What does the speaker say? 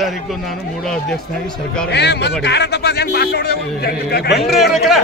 ತಾರೀಕು ನಾನು ಮೂಡ ಅಧ್ಯಕ್ಷನಾಗಿ ಸರ್ಕಾರ.